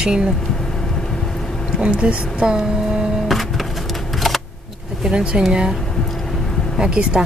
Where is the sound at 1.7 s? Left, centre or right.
Right.